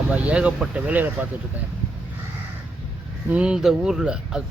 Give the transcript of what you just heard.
ஏகப்பட்ட வேலைகளை பார்த்துட்ருக்கேன் இந்த ஊரில். அது.